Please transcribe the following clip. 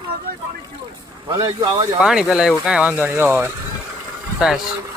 ભલે ગયું, આવા દે. પાણી પેલા એવું કાંઈ વાંધો નહીં. જો હવે સાસ.